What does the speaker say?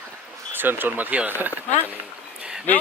เชิญชวนมาเที่ยวนะครับ มี